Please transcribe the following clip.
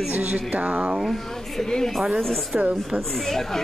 Digital. Olha as estampas.